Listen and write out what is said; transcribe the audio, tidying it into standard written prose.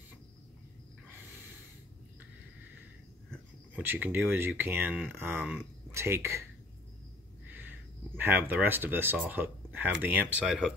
What you can do is you can have the rest of this all hooked, have the amp side hooked.